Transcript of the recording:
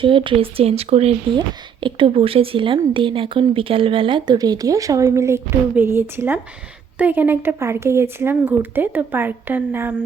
হয়ে dress change করে নিয়ে একটু বসেছিলাম। দেন এখন বিকালবেলা, তো রেডি হয়ে সবাই মিলে একটু বেরিয়েছিলাম। তো এখানে একটা পার্কে গেছিলাম ঘুরতে। তো পার্কটার নাম